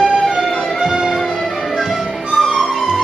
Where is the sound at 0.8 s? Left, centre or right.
Centre.